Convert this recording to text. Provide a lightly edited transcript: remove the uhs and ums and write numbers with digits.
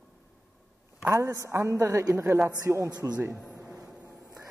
Alles andere in Relation zu sehen.